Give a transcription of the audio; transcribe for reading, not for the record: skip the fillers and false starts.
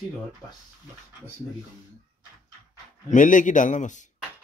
बस बस बस। मेले की डालना बस।